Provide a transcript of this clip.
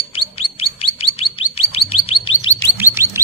(no speech)